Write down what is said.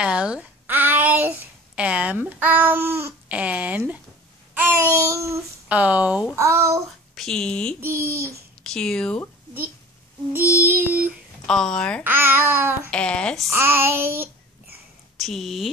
L I M M N N O O P D Q D D R R S A T.